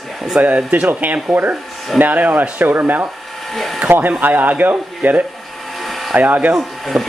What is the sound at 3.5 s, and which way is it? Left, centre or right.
Speech, centre.